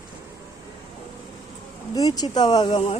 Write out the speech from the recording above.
দুই চিতাবাঘ আমার।